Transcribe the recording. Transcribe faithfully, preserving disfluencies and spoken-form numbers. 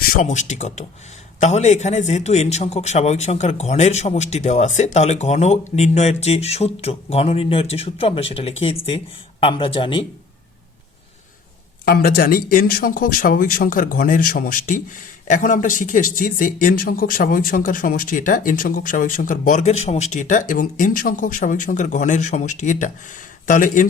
সমষ্টি কত? তাহলে এখানে যেহেতু এন সংখ্যক স্বাভাবিক সংখ্যার ঘনের সমষ্টি দেওয়া আছে, তাহলে ঘন নির্ণয়ের যে সূত্র ঘন নির্ণয়ের যে সূত্র আমরা সেটা লিখে যে আমরা জানি আমরা জানি এন সংখ্যক স্বাভাবিক সংখ্যার ঘনের সমষ্টি। এখন আমরা শিখে এসেছি যে এন সংখ্যক স্বাভাবিক সংখ্যার সমষ্টি এটা, এন সংখ্যক স্বাভাবিক সংখ্যার বর্গের সমষ্টি এটা এবং এন সংখ্যক স্বাভাবিক সংখ্যার ঘনের সমষ্টি এটা। তাহলে এন।